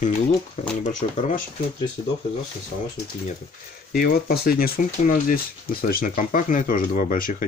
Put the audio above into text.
New Look, небольшой кармашек внутри, следов износа на самой сумке нету. И вот последняя сумка у нас здесь, достаточно компактная, тоже два больших.